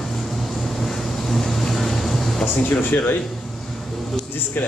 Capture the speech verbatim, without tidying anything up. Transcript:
Tá sentindo o cheiro aí? Discreto.